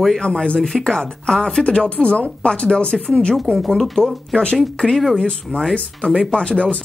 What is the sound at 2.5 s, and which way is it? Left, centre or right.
A woman's voice, left.